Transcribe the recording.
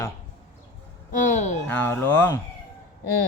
เออ เอาลง เออ